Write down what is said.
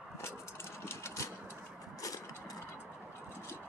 (no speech)